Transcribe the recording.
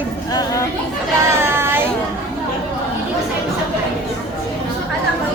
Oo. Bye!